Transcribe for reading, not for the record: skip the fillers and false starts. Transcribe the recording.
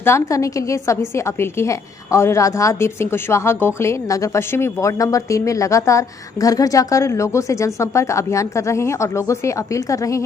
मतदान करने के लिए सभी से अपील की है। और राधा दीप सिंह कुशवाहा गोखले नगर पश्चिमी वार्ड नंबर 3 में लगातार घर घर जाकर लोगों से जनसंपर्क अभियान कर रहे हैं और लोगों से अपील कर रहे हैं।